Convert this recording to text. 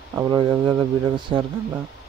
आप लोग ज़्यादा से ज़्यादा वीडियो को शेयर करना।